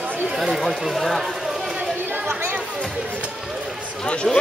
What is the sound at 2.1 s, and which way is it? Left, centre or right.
Chatter, right.